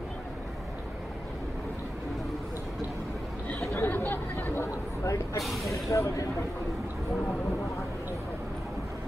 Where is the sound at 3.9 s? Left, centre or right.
Left.